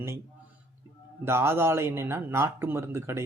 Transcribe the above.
எண்ணெய். இந்த ஆதாள எண்ணெய்னா நாட்டு மருந்து கடை.